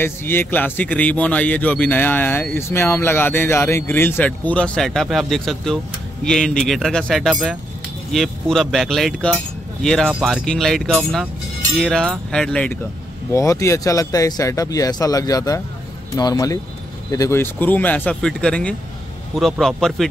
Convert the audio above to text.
ये classic reborn आई है जो अभी नया आया है, इसमें हम लगा देने जा रहे हैं ग्रिल सेट। पूरा सेटअप है, आप देख सकते हो। ये इंडिकेटर का सेटअप है, ये पूरा बैकलाइट का, ये रहा पार्किंग लाइट का अपना, ये रहा हेडलाइट का। बहुत ही अच्छा लगता है ये सेटअप, ये ऐसा लग जाता है नॉर्मली। ये देखो स्क्रू में ऐसा फिट करेंगे, पूरा प्रॉपर फिट।